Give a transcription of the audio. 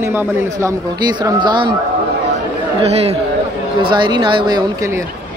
इमाम अलैहिस्सलाम को कि इस रमज़ान जो है जो ज़ायरीन आए हुए हैं उनके लिए।